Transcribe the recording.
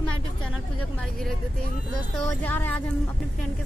My YouTube channel Puja Kumari 0123। तो दोस्तों जा रहे हैं आज हम अपने फ्रेंड के।